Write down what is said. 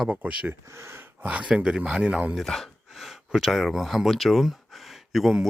사법고시 학생들이 많이 나옵니다. 불자 여러분, 한 번쯤 이곳.